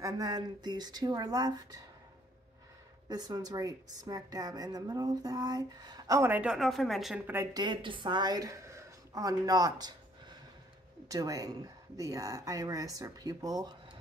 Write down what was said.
And then these two are left. This one's right smack dab in the middle of the eye. Oh, and I don't know if I mentioned, but I did decide on not doing the iris or pupil.